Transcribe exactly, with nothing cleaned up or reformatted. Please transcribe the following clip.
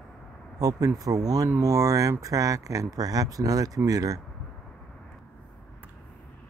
Hoping for one more Amtrak and perhaps another commuter.